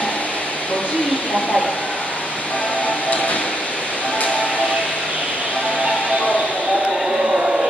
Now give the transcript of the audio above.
ご注意ください。